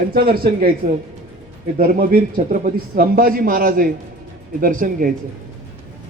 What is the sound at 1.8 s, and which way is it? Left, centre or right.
A man's voice, right.